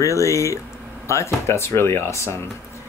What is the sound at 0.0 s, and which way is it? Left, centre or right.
Speech, left.